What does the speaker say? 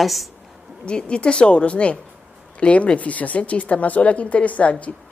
De tesouros, né? Lembrem, ficção cientista, mas olha que interessante.